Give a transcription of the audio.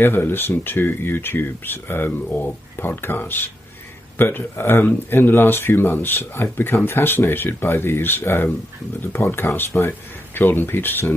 Ever listened to YouTubes or podcasts, but in the last few months I've become fascinated by the podcasts by Jordan Peterson.